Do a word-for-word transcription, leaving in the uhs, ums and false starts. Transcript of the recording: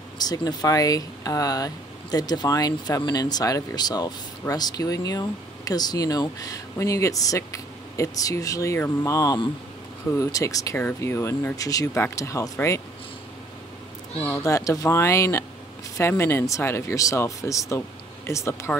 Signify uh, the divine feminine side of yourself rescuing you. 'Cause, you know, when you get sick, it's usually your mom who takes care of you and nurtures you back to health, right? Well, that divine feminine side of yourself is the is the part.